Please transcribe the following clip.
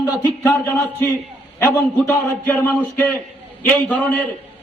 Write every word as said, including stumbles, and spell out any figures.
আমরা ধিক্কার জানাচ্ছি এবং গোটা রাজ্যের মানুষকে এই ধরনের।